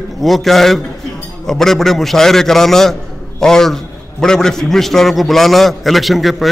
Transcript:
वो क्या है, बड़े बड़े मुशायरे कराना और बड़े बड़े फिल्मी स्टारों को बुलाना इलेक्शन के।